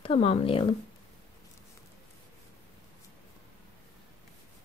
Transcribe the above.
tamamlayalım.